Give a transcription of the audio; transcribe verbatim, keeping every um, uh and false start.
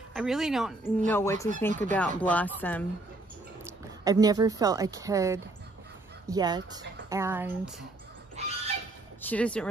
I really don't know what to think about Blossom. I've never felt a kid yet, and she doesn't